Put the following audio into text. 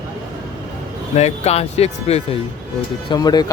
नाही, काशी एक्सप्रेस आहे ही बहुतेक 100%.